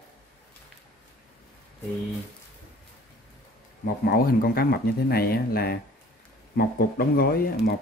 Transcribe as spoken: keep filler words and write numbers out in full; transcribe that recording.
Thì một mẫu hình con cá mập như thế này là một cục đóng gói, một.